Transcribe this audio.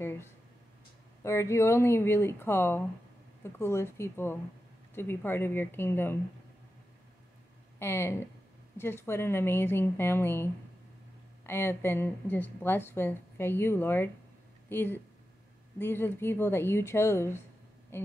Lord, you only really call the coolest people to be part of your kingdom. And just what an amazing family I have been just blessed with by you, Lord. These are the people that you chose. And